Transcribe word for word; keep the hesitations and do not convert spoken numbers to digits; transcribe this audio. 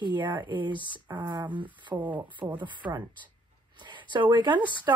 Here is um, for, for the front. So we're going to start.